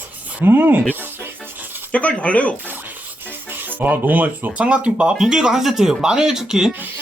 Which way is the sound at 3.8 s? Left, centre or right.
Right.